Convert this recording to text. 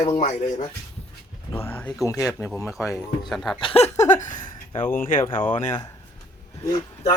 เมืองใหม่เลยเห็นไหม ว้ายกรุงเทพเนี่ยผมไม่ค่อยสันทัด แถวกรุงเทพแถวเนี่ยนะ นี่จ้า